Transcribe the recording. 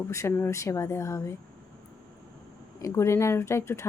গোপুসোনারও সেবা দেওয়া হবে। গুড়ের নাড়ুটা একটু।